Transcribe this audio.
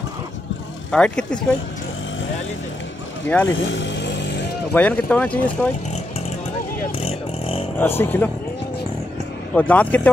Height कितनी इसकी भाई? 42 है। तो वजन कितना होना चाहिए इसका भाई? 80 किलो। और दांत कितने?